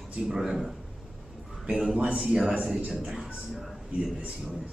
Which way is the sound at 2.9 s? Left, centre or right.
Centre.